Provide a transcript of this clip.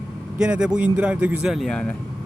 Gene de bu InDrive de güzel yani.